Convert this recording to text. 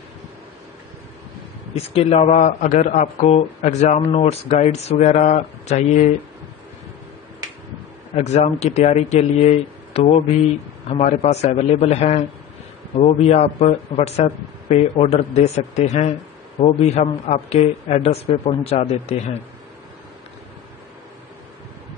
इसके अलावा अगर आपको exam notes, guides वगैरह चाहिए एग्ज़ाम की तैयारी के लिए तो वो भी हमारे पास अवेलेबल हैं। वो भी आप व्हाट्सएप पे ऑर्डर दे सकते हैं, वो भी हम आपके एड्रेस पे पहुंचा देते हैं।